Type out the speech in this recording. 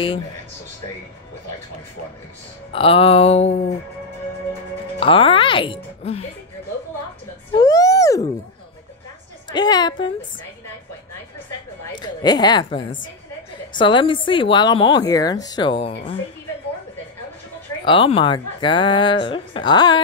So stay with I-24 News. Oh, all right. Visit your local Optimum store. Woo! It happens. It happens. So let me see while I'm on here. Sure. Oh my God. All right.